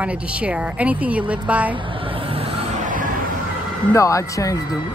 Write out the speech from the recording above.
Wanted to share. Anything you live by? No, I changed the.